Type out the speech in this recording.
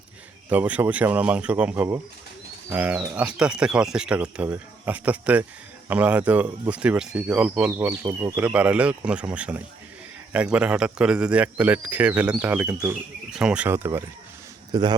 তো অবশ্য অবশ্যই আমরা মাংস কম খাবো, আস্তে আস্তে খাওয়ার চেষ্টা করতে হবে। আস্তে আস্তে আমরা হয়তো বুঝতেই পারছি যে অল্প অল্প অল্প অল্প করে বাড়ালেও কোনো সমস্যা নেই। একবারে হঠাৎ করে যদি এক প্লেট খেয়ে ফেলেন তাহলে কিন্তু সমস্যা হতে পারে। তো।